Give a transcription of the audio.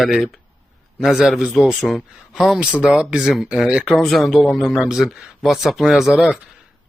Gəlib. Nəzərinizdə olsun. Hamısı da bizim ekran üzərində olan nömrəmizin WhatsApp-ına yazaraq.